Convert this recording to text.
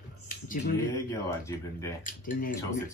自分で。自営業は自分ででね。調節。